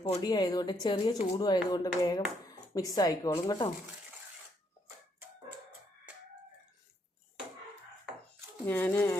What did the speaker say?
പൊടിയായതുകൊണ്ട് ചെറിയ ചൂടും ആയതുകൊണ്ട് വേഗം മിക്സ് ആയിക്കോളും കേട്ടോ. ഞാൻ